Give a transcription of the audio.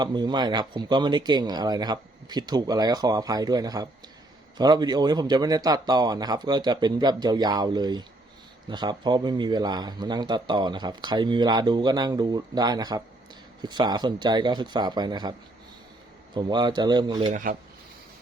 มือใหม่นะครับ ผมก็ไม่ได้เก่งอะไรนะครับ ผิดถูกอะไรก็ขออภัยด้วยนะครับ สำหรับวิดีโอนี้ผมจะไม่ได้ตัดต่อนะครับ ก็จะเป็นแบบยาวๆเลย นะครับ เพราะไม่มีเวลามานั่งตัดต่อนะครับ ใครมีเวลาดูก็นั่งดูได้นะครับ ศึกษาสนใจก็ศึกษาไปนะครับ ผมก็จะเริ่มกันเลยนะครับ